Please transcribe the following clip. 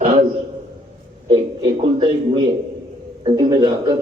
आज एक एकुलता एक मी आहे आणि ती मी राखत.